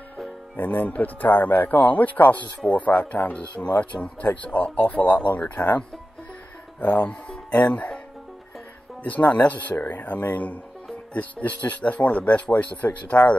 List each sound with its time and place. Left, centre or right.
0.6 s speech: left
3.9 s speech: centre
4.4 s speech: left
6.8 s speech: left
9.0 s speech: left